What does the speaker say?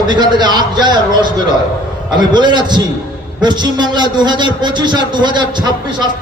মধ্যখান থেকে আখ যায় আর রস বেরোয়। আমি বলে রাখছি, পশ্চিমবাংলা 2025 আর 2026 আসতে।